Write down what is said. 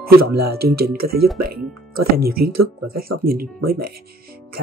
Hy vọng là chương trình có thể giúp bạn có thêm nhiều kiến thức và các góc nhìn mới mẻ.